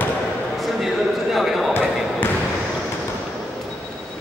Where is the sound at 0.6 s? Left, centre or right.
Centre.